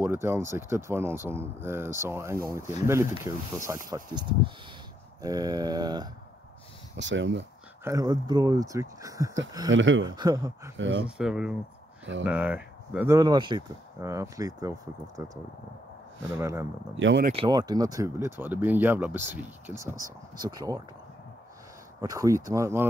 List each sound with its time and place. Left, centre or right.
0.0 s speech: centre
7.0 s speech: right
7.8 s speech: centre
9.7 s speech: right
10.0 s speech: centre
11.1 s speech: centre
16.3 s speech: centre
16.9 s speech: right
17.3 s speech: centre
22.0 s speech: centre